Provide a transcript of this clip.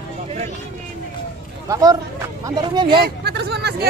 Mbak Pur, mantuk rumiyin nggih. Matur suwun, Mas.